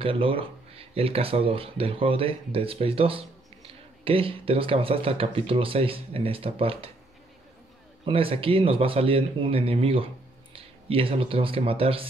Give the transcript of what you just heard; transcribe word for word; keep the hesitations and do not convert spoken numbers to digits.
El logro, el cazador del juego de Dead Space dos. Ok, tenemos que avanzar hasta el capítulo seis en esta parte. Una vez aquí nos va a salir un enemigo y eso lo tenemos que matar.